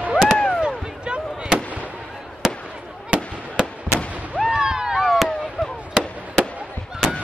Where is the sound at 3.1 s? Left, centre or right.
Right.